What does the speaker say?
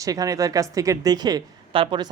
সেখানে তার কাছ থেকে দেখে তারপরে।